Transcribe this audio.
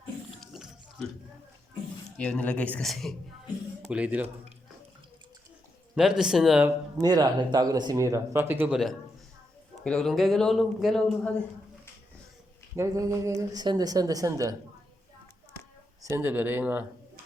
Ayaw nila guys kasi kulay dilaw. Neredesin ha? Mira? Nagtago na si Mira. Rafi, gel buraya. Gel oğlum, gel gel oğlum, gel oğlum hadi. Gel gel gel gel. Sen de sen de sen de. Sen de vereyim ha.